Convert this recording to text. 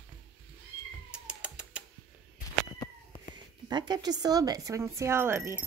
Back up just a little bit so we can see all of you.